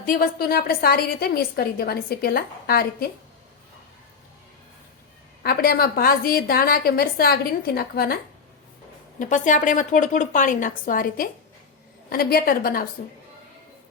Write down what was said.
બધી વસ્તુને આપણે સારી રીતે મિક્સ કરી દેવાની છે પહેલાં આ રીતે. આપણે આમાં ભાજી, ધાણા કે મરચાં આગળ નથી નાખવાના. ને પછી આપણે એમાં થોડું થોડું પાણી નાખશું આ રીતે અને બેટર બનાવશું.